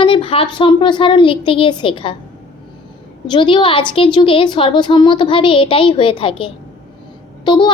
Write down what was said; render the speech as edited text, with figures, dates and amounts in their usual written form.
আমাদের ভাব সম্প্রসারণ লিখতে গিয়ে শেখা। যদিও আজকের যুগে সর্বসম্মতভাবে এটাই হয়ে থাকে, তবু।